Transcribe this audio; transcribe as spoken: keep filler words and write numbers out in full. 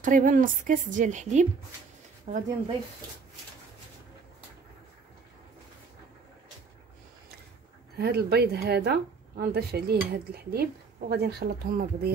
تقريبا نص كاس ديال الحليب. غادي نضيف هذا البيض هذا، غنضيف عليه هذا الحليب وغادي نخلطهم مع بعضياتهم.